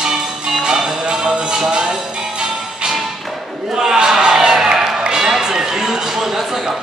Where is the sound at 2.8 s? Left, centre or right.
Right.